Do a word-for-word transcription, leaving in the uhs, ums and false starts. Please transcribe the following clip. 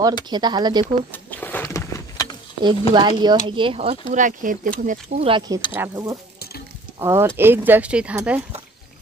और खेत हालत देखो, एक दीवार यो है ये और पूरा खेत देखो, मेरा पूरा खेत खराब है वो। और एक जस्ट यहाँ पे।